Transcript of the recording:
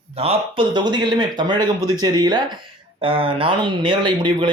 40 தொகுதிகளிலுமே தமிழகம் புதுச்சேரியில நானும் நேரலை முடிவுகளை.